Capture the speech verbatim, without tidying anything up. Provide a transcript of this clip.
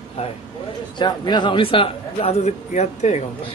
はい。じゃあ皆さん、お兄さん、後でやって、本当に。